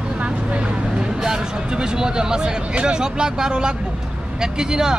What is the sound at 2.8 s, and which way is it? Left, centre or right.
Speech, right.